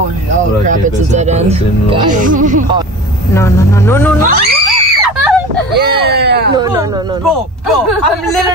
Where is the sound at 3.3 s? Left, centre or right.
Centre.